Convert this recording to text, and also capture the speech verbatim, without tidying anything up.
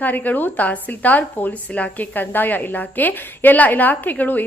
ಅಧಿಕಾರಿಗಳು, ತಹಸೀಲ್ದಾರ್, ಪೊಲೀಸ್ ಇಲಾಖೆ, ಕಂದಾಯ ಇಲಾಖೆ, ಎಲ್ಲ ಇಲಾಖೆಗಳು.